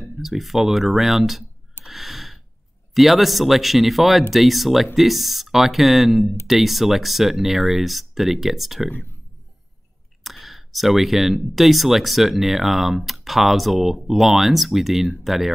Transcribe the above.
As we follow it around. The other selection, if I deselect this, I can deselect certain areas that it gets to. So we can deselect certain paths or lines within that area.